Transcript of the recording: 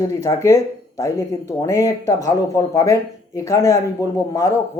যদি থাকে তাইলে কিন্তু অনেকটা ভালো ফল পাবেন। এখানে আমি বলবো মারক।